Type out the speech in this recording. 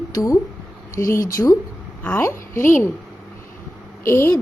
ঋতু, ঋজু আর ঋণ। এ।